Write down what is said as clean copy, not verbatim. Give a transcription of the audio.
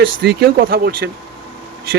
স্ত্রীকেও কথা বলছেন। সে।